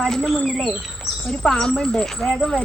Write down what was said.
അതിന്റെ മുന്നിലേ ഒരു പാമ്പുണ്ട്, വേഗം.